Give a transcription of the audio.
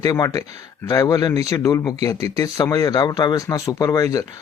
તે માટે ડ્રાઈવરે નીચે ડોલ મૂકી હતી. તે જ સમયે રાવ ટ્રાવેલ્સના સુપરવાઇઝર.